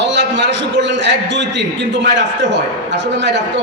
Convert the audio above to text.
জল্লাদ মারা শুরু করলেন 1 2 3, কিন্তু মায়ের আসতে হয়, আসলে মায়ের আসতে।